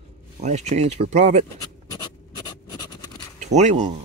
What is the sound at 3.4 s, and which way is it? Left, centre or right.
Speech, right.